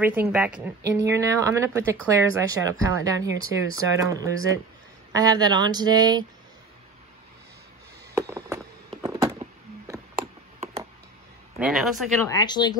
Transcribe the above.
Everything back in here now. I'm going to put the Claire's eyeshadow palette down here too so I don't lose it. I have that on today. Man, it looks like it'll actually